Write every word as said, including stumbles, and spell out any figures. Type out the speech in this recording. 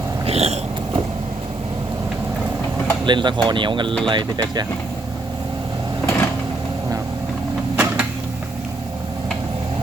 เล่นตะคอเหนียวกันเลยทีเดียวเชียว นะ